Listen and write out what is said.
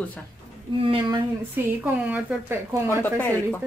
Me imagino, sí, con un especialista.